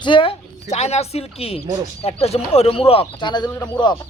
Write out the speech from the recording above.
হচ্ছে China silky, একটা হচ্ছে ওইটা মুরগ, চায়না সিল্কিটা মুরগ।